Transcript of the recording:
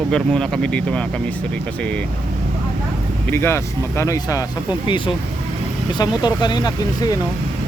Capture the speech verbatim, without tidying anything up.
Over muna kami dito mga kamisri kasi bigas, magkano isa? sampung piso. Yung sa motor kanina, fifteen, no?